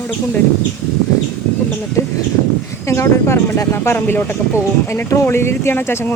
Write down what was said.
അവിടെ കൊണ്ടുവരും. കൊണ്ടുവന്നിട്ട് ഞങ്ങൾക്ക് അവിടെ ഒരു പറമ്പുണ്ടായിരുന്നു, ആ പറമ്പിലോട്ടൊക്കെ പോകും. എന്നെ ട്രോളിയിലിരുത്തിയാണ് അച്ചാച്ചൻ.